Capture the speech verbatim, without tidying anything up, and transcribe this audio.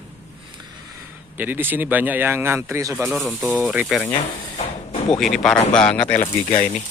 Jadi di sini banyak yang ngantri Sobat Lur untuk repairnya. Wuh, ini parah banget Elf Giga ini.